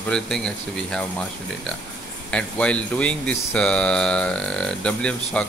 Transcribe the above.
Everything actually we have master data. And while doing this WMStock